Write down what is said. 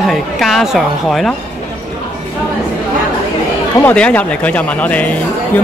係加上海啦。咁我哋一入嚟，佢就問我哋要。